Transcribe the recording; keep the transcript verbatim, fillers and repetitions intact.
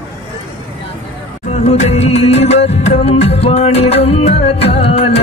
ബഹുദൈവത്വം വാണിടുന്ന കാലം.